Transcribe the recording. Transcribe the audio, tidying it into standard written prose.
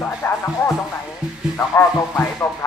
อาจารย์หนองอ้อตรงไหน หนองอ้อตรงไหนตรง